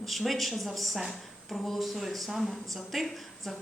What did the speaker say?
Швидше за все проголосують саме за тих, за